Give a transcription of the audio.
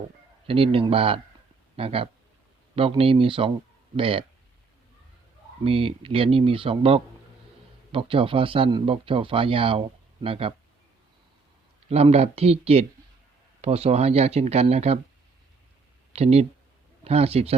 ชนิด1 บาทนะครับ บล็อกนี้มี2แบบ มีเหรียญนี้มี2บล็อก บล็อกช่อฟ้าสั้นบล็อกช่อฟ้ายาวนะครับ ลำดับที่7พศหายากเช่นกันนะครับ ชนิด50 ส